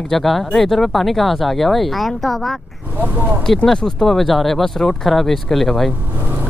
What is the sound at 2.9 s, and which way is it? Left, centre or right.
Speech, right.